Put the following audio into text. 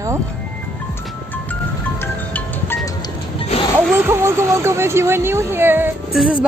Oh, welcome, welcome, welcome if you are new here. This is